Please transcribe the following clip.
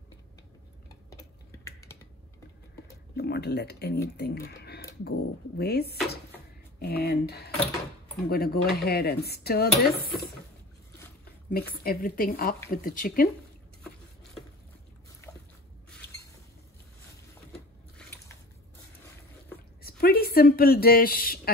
Don't want to let anything go waste. And I'm going to go ahead and stir this. Mix everything up with the chicken. It's a pretty simple dish.